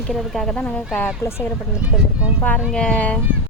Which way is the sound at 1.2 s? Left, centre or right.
Left.